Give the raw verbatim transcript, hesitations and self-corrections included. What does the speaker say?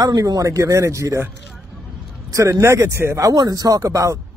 I don't even want to give energy to, to the negative. I want to talk about